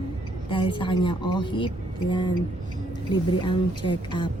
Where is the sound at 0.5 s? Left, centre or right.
Centre.